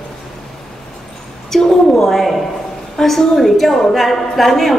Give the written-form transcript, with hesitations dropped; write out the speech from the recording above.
就问我哎，啊师父，你叫我来念。